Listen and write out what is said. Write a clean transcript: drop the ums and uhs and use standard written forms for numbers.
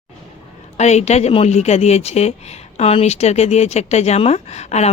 আর এইটা মল্লিকা দিয়েছে, আমার মিস্টারকে দিয়েছে একটা জামা, আর।